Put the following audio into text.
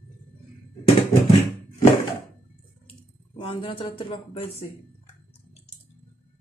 وعندنا 3/4 كوباية زيت.